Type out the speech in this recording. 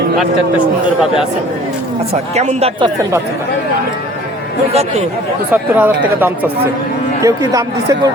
বাচ্চাটা সুন্দরভাবে আছে। আচ্ছা, কেমন দাম চাচ্ছেন বাচ্চাটা? 75,000 টাকা দাম চাচ্ছে। কেউ কি দাম দিছে?